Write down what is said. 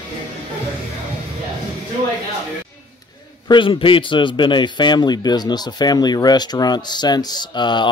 Prism Pizza has been a family business, a family restaurant since